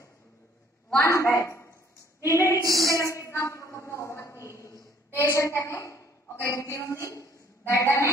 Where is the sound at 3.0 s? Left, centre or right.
Left.